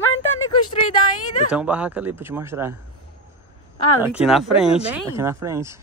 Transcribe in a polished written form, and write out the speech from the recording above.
Mas não tá nem construída ainda. Eu tenho um barraco ali pra te mostrar. Ali aqui na frente. Também? Aqui na frente.